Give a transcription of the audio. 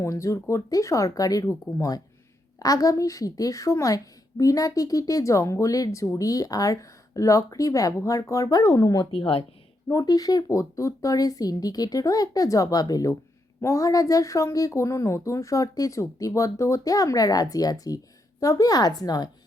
মঞ্জুর করতে সরকারের হুকুম হয়। আগামী শীতের সময় বিনা টিকিটে জঙ্গলের ঝুড়ি আর লকড়ি ব্যবহার করবার অনুমতি হয়। নোটিশের প্রত্যুত্তরে সিন্ডিকেটেরও একটা জবাব এলো, মহারাজার সঙ্গে কোনো নতুন শর্তে চুক্তিবদ্ধ হতে আমরা রাজি আছি, তবে আজ নয়।